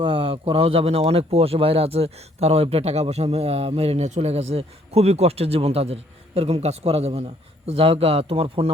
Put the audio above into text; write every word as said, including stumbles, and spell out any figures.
করাও যাবে না। অনেক প্রবাসী বাইরে আছে, তারা ওয়েবটা টাকা পয়সা মে- আহ, মেরে নিয়ে চলে গেছে, খুবই কষ্টের জীবন তাদের, এরকম কাজ করা যাবে না। যাই হোক, আহ, তোমার ফোন।